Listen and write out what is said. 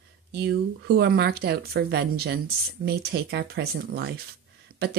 You who are marked out for vengeance may take our present life, but